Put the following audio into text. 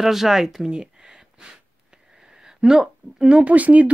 Раздражает мне. Но пусть не